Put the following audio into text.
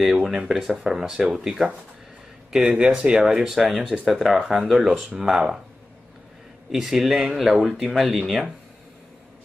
De una empresa farmacéutica que desde hace ya varios años está trabajando los MAVA. Y si leen la última línea,